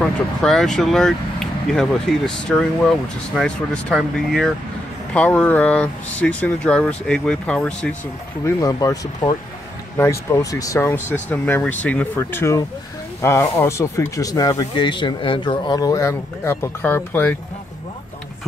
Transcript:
Frontal crash alert. You have a heated steering wheel, which is nice for this time of the year. Power seats in the driver's, 8-way power seats, including lumbar support. Nice Bose sound system, memory seating for two. Also features navigation, Android Auto, and Apple CarPlay.